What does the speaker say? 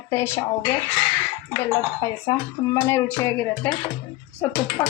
ಮತ್ತು ಶಾವಿಗೆ ಬೆಲ್ಲದ ಪಾಯಸ ತುಂಬಾ ರುಚಿಯಾಗಿರುತ್ತೆ. ಸೊ ತುಪ್ಪ.